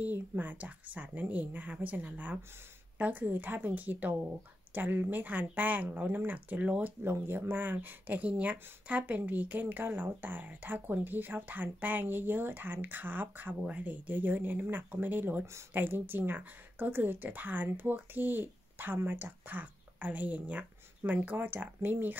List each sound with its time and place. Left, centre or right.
0.0 s speech: right
7.1 s speech: right
13.6 s speech: right